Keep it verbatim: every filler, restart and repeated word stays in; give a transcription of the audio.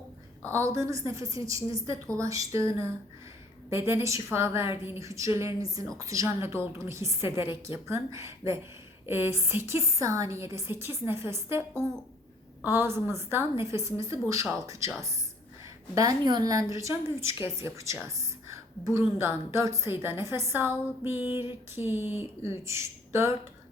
Aldığınız nefesin içinizde dolaştığını, bedene şifa verdiğini, hücrelerinizin oksijenle dolduğunu hissederek yapın ve sekiz saniyede, sekiz nefeste o ağzımızdan nefesimizi boşaltacağız. Ben yönlendireceğim ve üç kez yapacağız. Burundan dört sayıda nefes al. bir, iki, üç, dört.